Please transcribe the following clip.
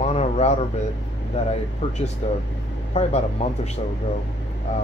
Router bit that I purchased probably about a month or so ago.